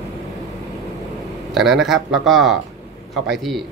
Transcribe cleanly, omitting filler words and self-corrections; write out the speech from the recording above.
จากนั้นนะครับแล้วก็เข้าไปที่